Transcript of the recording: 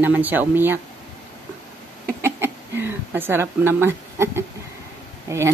Naman siya umiyak. Masarap naman. Ayan.